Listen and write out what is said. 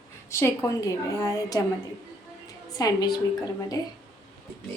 शेकवून घेऊया ह्याच्यामध्ये, सँडविच मेकरमध्ये.